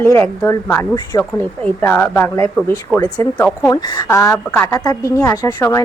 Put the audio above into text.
একদল মানুষ যখন এই বাংলায় প্রবেশ করেছেন তখন কাঁটাতার ডিঙিয়ে আসার সময়।